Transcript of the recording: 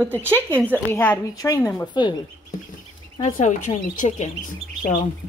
With the chickens that we had, we trained them with food. That's how we trained the chickens. So.